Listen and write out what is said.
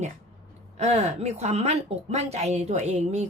เนี่ย มีความมั่นอกมั่นใจในตัวเองมี